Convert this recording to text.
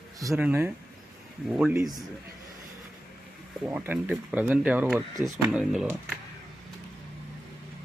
చూసారండి, old is కోట అంటే present ఎవరు వర్క్ చేసుకున్నారు ఇందులో.